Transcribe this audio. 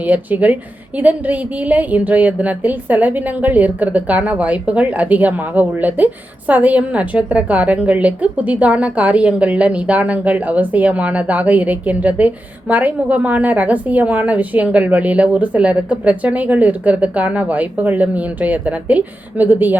முயற்சிகள். இதன் ரீதியில இன்றைய தினத்தில் செலவினங்கள் இருக்கிறதுக்கான வாய்ப்புகள் அதிகமாக உள்ளது. சதயம் நட்சத்திரக்காரங்களுக்கு புதிதான காரியங்கள்ல நிதானங்கள் அவசியமானதாக இருக்கின்றது. மறைமுகமான ரகசியமான விஷயங்கள் வழியில ஒரு சிலருக்கு பிரச்சனைகள் இருக்கிறதுக்கான வாய்ப்புகளும் இன்றைய தினத்தில் மிகுதியாக.